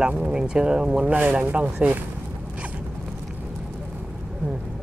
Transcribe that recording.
Lắm, mình chưa muốn ra đây đánh Tong Si.